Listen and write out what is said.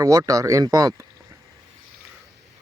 Water in pump.